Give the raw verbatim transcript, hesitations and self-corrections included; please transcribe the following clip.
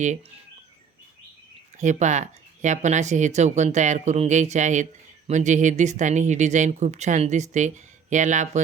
हे पहा, हे आपण असे हे चौकोन तयार करून घ्यायचे आहेत. म्हणजे हे दिसताना ही डिझाईन खूप छान दिसते. याला आपण.